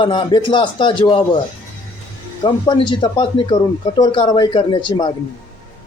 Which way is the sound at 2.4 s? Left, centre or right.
Centre.